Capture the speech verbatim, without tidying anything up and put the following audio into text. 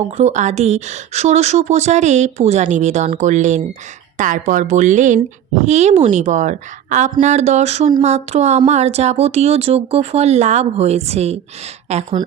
অঘ্র আদি ষোড়শোপচারে পূজা নিবেদন করলেন। তারপর বললেন, হে মুনিবর, আপনার দর্শন মাত্র আমার যাবতীয় যোগ্য ফল লাভ হয়েছে। এখন।